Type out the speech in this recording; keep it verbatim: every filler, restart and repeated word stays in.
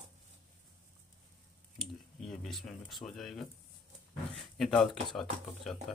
ये ये भी इसमें मिक्स हो जाएगा। ये दाल के साथ ही पक जाता है।